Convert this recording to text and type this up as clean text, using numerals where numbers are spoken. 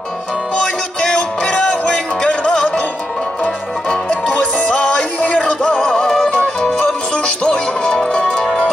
Põe o teu cravo encarnado, a tua saia rodada, vamos os dois.